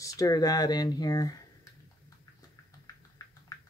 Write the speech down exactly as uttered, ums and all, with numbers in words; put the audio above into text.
Stir that in here.